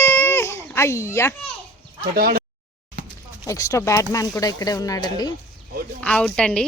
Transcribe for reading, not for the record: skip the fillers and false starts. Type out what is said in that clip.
అయ్యా, extra Batman కూడా ఇక్కడే ఉన్నాడండి. అవుట్ అండి.